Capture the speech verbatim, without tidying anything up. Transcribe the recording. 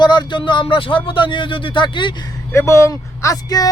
করার জন্য আমরা সর্বদা নিয়োজিত থাকি। এবং আজকে।